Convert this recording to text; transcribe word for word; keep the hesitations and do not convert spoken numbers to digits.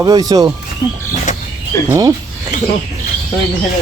কবে হইছো? হুম।